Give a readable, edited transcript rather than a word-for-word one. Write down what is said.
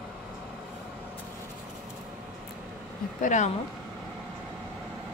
Esperamos.